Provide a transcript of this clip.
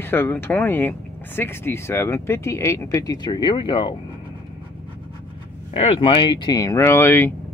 7, 28, 67, 58, and 53. Here we go. There's my 18. Really?